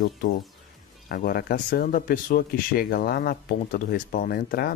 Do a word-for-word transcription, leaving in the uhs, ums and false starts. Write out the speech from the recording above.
Eu tô agora caçando, a pessoa que chega lá na ponta do respawn na entrada.